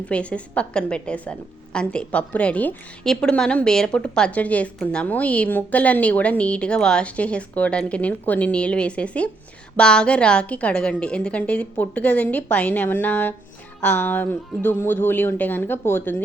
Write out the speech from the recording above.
వేసేసి పక్కన పెట్టేశాను. అంతే, పప్పు రెడీ. ఇప్పుడు మనం బీరపొట్టు పచ్చడి చేసుకుందాము. ఈ ముక్కలన్నీ కూడా నీట్గా వాష్ చేసేసుకోవడానికి నేను కొన్ని నీళ్ళు వేసేసి బాగా రాకి కడగండి. ఎందుకంటే ఇది పొట్టు కదండి, పైన ఏమన్నా దుమ్ము ధూళి ఉంటే కనుక పోతుంది.